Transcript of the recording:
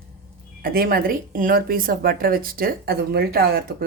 அதே மாதிரி இன்னொரு பீஸ் ஆஃப் பட்டரை வச்சுட்டு அது மெல்ட் ஆகிறதுக்குள்ளே.